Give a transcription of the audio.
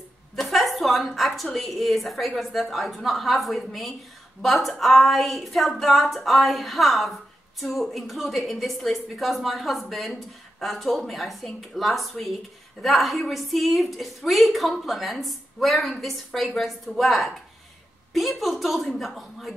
The first one actually is a fragrance that I do not have with me, but I felt that I have to include it in this list because my husband told me, I think last week, that he received 3 compliments wearing this fragrance to work. People told him that, oh my